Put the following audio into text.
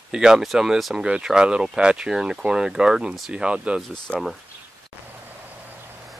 He got me some of this. I'm going to try a little patch here in the corner of the garden and see how it does this summer.